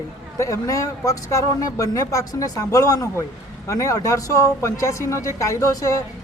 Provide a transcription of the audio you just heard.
તો એમને પક્ષકારોને બંને પક્ષને સાંભળવાનું હોય અને 1885નો જે કાયદો છે.